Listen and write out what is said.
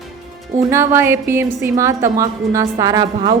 ઉનાવા એપીએમસીમાં તમાકુના સારા ભાવ.